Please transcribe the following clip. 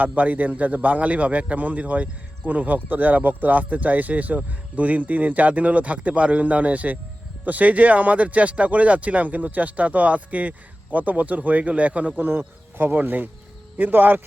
হাত বাড়িয়ে দেন, যাতে বাঙালিভাবে একটা মন্দির হয়। কোনো ভক্ত, যারা ভক্তরা আসতে চায়, এসে এসে 2 দিন 3 দিন 4 দিন হলেও থাকতে পারে বৃন্দাবনে এসে। তো সেই যে আমাদের চেষ্টা করে যাচ্ছিলাম, কিন্তু চেষ্টা তো আজকে কত বছর হয়ে গেল, এখনও কোনো খবর নেই। কিন্তু আর।